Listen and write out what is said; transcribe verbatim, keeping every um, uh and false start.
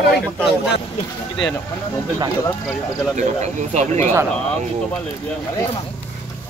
Kita ya, mobil Usah beli. Salah.